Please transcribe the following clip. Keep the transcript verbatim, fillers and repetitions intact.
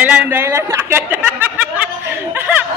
Dahilan, dahilan agad.